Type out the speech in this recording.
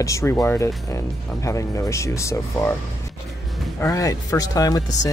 I just rewired it and I'm having no issues so far. Alright, first time with the